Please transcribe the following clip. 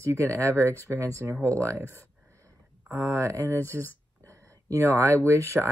You can ever experience in your whole life. And it's just, I wish